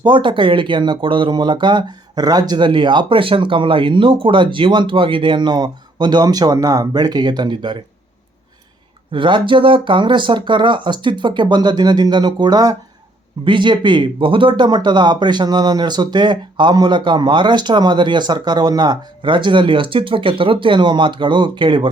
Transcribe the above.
ಸ್ಫೋಟಕ ಹೇಳಿಕೆಯನ್ನು ಕೊಡೋದ್ರ ಮೂಲಕ ರಾಜ್ಯದಲ್ಲಿ ಆಪರೇಷನ್ ಕಮಲ ಇನ್ನೂ ಕೂಡ ಜೀವಂತವಾಗಿದೆ ಅನ್ನೋ ಒಂದು ಅಂಶವನ್ನು ಬೆಳಕಿಗೆ ತಂದಿದ್ದಾರೆ. ರಾಜ್ಯದ ಕಾಂಗ್ರೆಸ್ ಸರ್ಕಾರ ಅಸ್ತಿತ್ವಕ್ಕೆ ಬಂದ ದಿನದಿಂದನೂ ಕೂಡ ಬಿಜೆಪಿ ಬಹುದೊಡ್ಡ ಮಟ್ಟದ ಆಪರೇಷನನ್ನು ನಡೆಸುತ್ತೆ, ಆ ಮೂಲಕ ಮಹಾರಾಷ್ಟ್ರ ಮಾದರಿಯ ಸರ್ಕಾರವನ್ನು ರಾಜ್ಯದಲ್ಲಿ ಅಸ್ತಿತ್ವಕ್ಕೆ ತರುತ್ತೆ ಎನ್ನುವ ಮಾತುಗಳು ಕೇಳಿ.